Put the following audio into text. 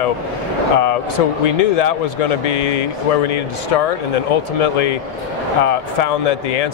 So we knew that was going to be where we needed to start, and then ultimately found that the